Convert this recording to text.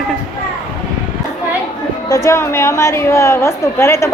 તો જો અમે અમારી વસ્તુ ઘરે તો.